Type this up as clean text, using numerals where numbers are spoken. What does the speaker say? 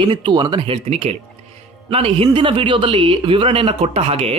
ಏನಿತ್ತು ಅನ್ನೋದನ್ನ ಹೇಳ್ತೀನಿ ಕೇಳಿ. ನಾನು ಹಿಂದಿನ ವಿಡಿಯೋದಲ್ಲಿ ವಿವರಣೆಯನ್ನ ಕೊಟ್ಟ ಹಾಗೆ.